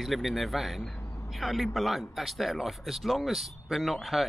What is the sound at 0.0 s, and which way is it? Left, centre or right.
Speech, centre.